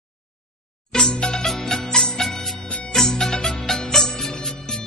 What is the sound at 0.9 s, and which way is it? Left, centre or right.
Music, left.